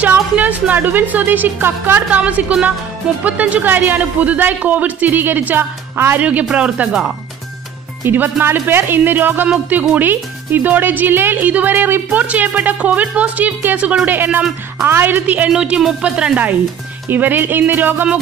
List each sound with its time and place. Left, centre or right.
0.0 s speech: centre
6.2 s speech: centre